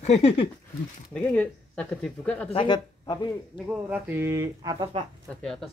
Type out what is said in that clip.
Niki nggih saged dibuka atau Saged, tapi niku radi atos, Pak. Di atas.